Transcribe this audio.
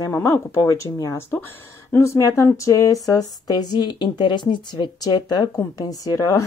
Взема малко повече място, но смятам, че с тези интересни цветчета компенсира.